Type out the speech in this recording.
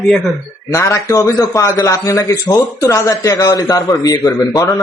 বিয়ে করবো। না, আর একটা অভিযোগ পাওয়া গেল আপনি নাকি 70,000 টাকা হলে তারপর বিয়ে করবেন, ঘটনা।